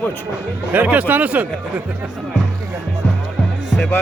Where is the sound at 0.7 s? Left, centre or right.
Right.